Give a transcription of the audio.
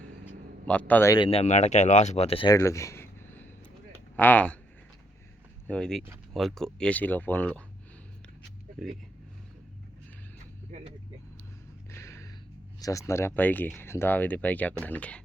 బత్తా తగిలింది, మెడకాయలు వాసిపోతాయి సైడ్లకి. ఇది వర్క్ ఏసీలో ఫోన్లు ఇది చూస్తున్నారా పైకి దావిది పైకి ఎక్కడానికి.